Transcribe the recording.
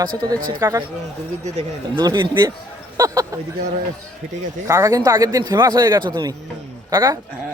আছে তো দেখছি কাকা। দূরবীন দিয়ে দেখে নিলাম। দূরবীন দিয়ে। ওইদিকে আবার ফেটে গেছে। কাকা কিন্তু আগের দিন ফেমাস হয়ে গেছো তুমি কাকা।